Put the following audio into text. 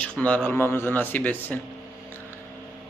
Çıkımlar almamızı nasip etsin.